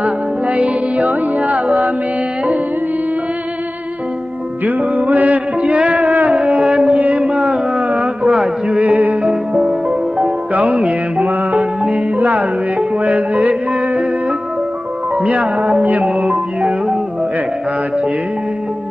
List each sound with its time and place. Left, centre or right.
0.0 s music: right
4.6 s music: right
6.6 s music: right
7.0 s a sound: right
7.7 s a sound: right
8.6 s music: right
9.5 s music: right
10.5 s music: right
15.2 s music: right
16.1 s music: centre